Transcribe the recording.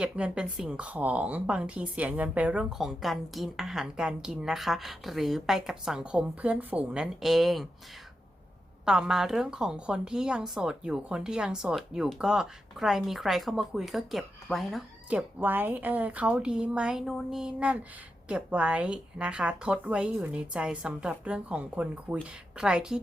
ก็บเงินเป็นสิ่งของบางทีเสียเงินไปเรื่องของการกินอาหารการกินนะคะ หรือไปกับสังคมเพื่อนฝูงนั่นเอง ต่อมาเรื่องของคนที่ยังโสดอยู่ คนที่ยังโสดอยู่ก็ใครมีใครเข้ามาคุยก็เก็บไว้เนาะ เก็บไว้ เออเขาดีไหมนู่นนี่นั่น เก็บไว้นะคะ ทดไว้อยู่ในใจสำหรับเรื่องของคนคุย ใครที่